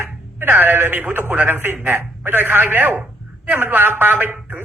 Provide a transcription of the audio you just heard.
ไม่ได้อะไรเลยมีพุทธคุณอะไรทั้งสิ้นเนี่ยไปต่อยคางอีกแล้ว เนี่ยมันลามปามไปถึง